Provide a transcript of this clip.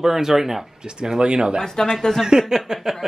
Burns right now. Just gonna let you know that. My stomach doesn't burn.